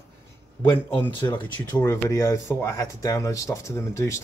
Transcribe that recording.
Went on to like a tutorial video, thought I had to download stuff to them and do stuff.